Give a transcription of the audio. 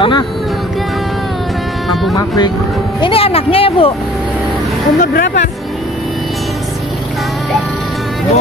Mana? Kampung Maping. Ini anaknya ya, Bu? Umur berapa?